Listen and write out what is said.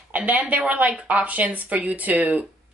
And then there were like options for you to